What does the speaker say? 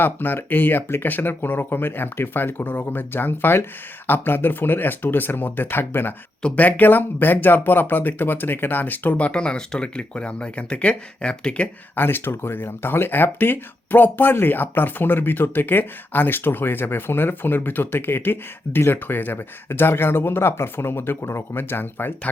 আপনার এই অ্যাপ্লিকেশনের কোনো রকমের এমটি ফাইল, কোনো রকমের জাঙ্ক ফাইল আপনাদের ফোনের স্টোরেজের মধ্যে থাকবে না। তো ব্যাক গেলাম, ব্যাক যাওয়ার পর আপনারা দেখতে পাচ্ছেন এখানে আনইনস্টল বাটন, আনইনস্টলে ক্লিক করে আমরা এখান থেকে অ্যাপটিকে আনইনস্টল করে দিলাম। তাহলে অ্যাপটি প্রপারলি আপনার ফোনের ভিতর থেকে আনইনস্টল হয়ে যাবে, ফোনের ভিতর থেকে এটি ডিলিট হয়ে যাবে, যার কারণে বন্ধুরা আপনার ফোনের মধ্যে কোনো রকমের জাঙ্ক ফাইল থাকবে।